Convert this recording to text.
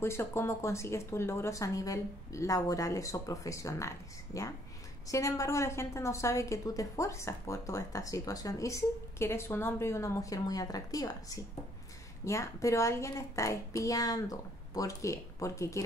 Juicio cómo consigues tus logros a nivel laborales o profesionales, ¿ya? Sin embargo, la gente no sabe que tú te esfuerzas por toda esta situación. Y sí, que eres un hombre y una mujer muy atractiva, sí, ¿ya? Pero alguien está espiando. ¿Por qué? Porque quiere